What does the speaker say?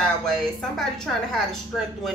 Sideways. Somebody trying to hide the strength when